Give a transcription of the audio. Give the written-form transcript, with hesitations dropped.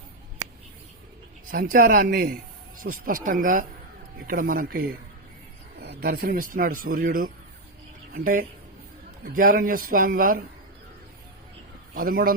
సంచారాన్ని సుస్పష్టంగా ఇక్కడ మనకి దర్శనమిస్తున్నాడు సూర్యుడు. అంటే విద్యారణ్య స్వామి వారు 13.